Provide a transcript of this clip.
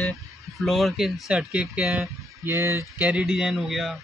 Floor के से हटके क्या है, ये कैरी डिजाइन हो गया।